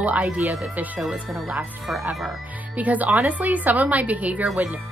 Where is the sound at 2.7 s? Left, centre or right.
Right.